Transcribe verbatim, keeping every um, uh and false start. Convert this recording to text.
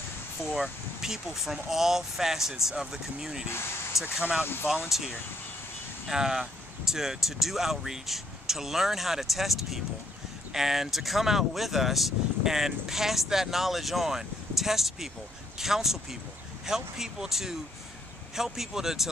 For people from all facets of the community to come out and volunteer, uh, to, to do outreach, to learn how to test people, and to come out with us and pass that knowledge on, test people, counsel people, help people to help people to, to